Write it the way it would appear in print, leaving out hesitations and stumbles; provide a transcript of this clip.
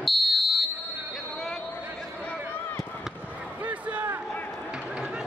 Выше!